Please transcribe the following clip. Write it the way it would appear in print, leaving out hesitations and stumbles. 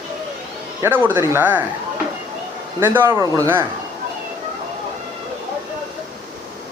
எடை போட்டு தரீங்களா? இல்லை, இந்த வாழைப்பழம் கொடுங்க.